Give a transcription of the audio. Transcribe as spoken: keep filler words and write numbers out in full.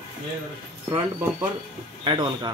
Front bumper add on का।